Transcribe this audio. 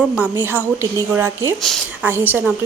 মামী শাহু তিনিগৰাকী আহিছে নামটো।